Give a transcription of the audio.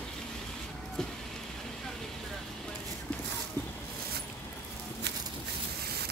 I just gotta make sure I'm blending everything all out.